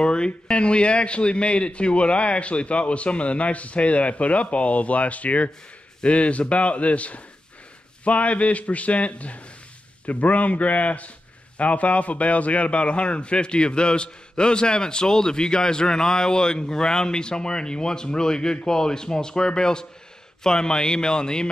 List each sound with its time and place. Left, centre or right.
0.0 s a man's voice: left